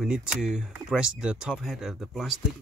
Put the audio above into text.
We need to press the top head of the plastic.